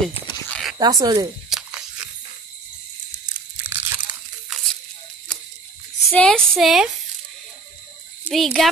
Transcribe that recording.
That's all. Stay safe. Big.